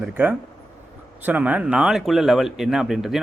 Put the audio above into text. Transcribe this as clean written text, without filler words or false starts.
இருக்கு. ஸோ நம்ம நாளைக்குள்ள லெவல் என்ன அப்படின்றதையும்.